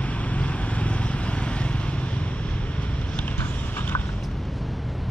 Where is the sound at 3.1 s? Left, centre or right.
Left.